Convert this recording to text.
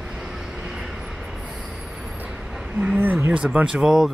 And here's a bunch of old